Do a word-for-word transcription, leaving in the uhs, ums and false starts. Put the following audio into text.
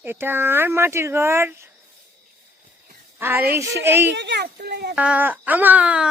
এটা আর মাটির ঘর। আর এই এই আমার।